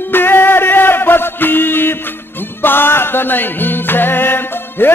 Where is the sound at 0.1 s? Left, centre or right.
Left.